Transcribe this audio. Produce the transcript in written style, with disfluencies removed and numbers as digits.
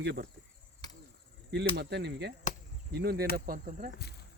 ಬರ್ತೀವಿ. ಇಲ್ಲಿ ಮತ್ತೆ ನಿಮಗೆ ಇನ್ನೊಂದೇನಪ್ಪ ಅಂತಂದರೆ.